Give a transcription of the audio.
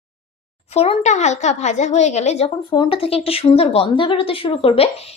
ফোড়নটা হালকা ভাজা হয়ে গেলে যখন ফোড়নটা থেকে একটা সুন্দর গন্ধ বেরোতে শুরু করবে,